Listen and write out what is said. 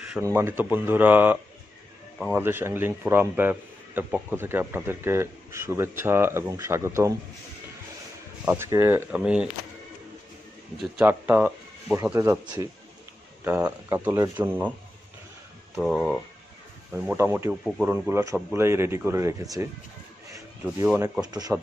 সম্মানিত বন্ধুরা, বাংলাদেশ অ্যাংলিং ফোরাম ব্যাপ এর পক্ষ থেকে আপনাদেরকে শুভেচ্ছা এবং স্বাগতম। আজকে আমি যে চারটা বসাতে যাচ্ছি এটা কাতলের জন্য, তো আমি মোটামুটি উপকরণগুলো সবগুলাই রেডি করে রেখেছি, যদিও অনেক কষ্টসাধ্য।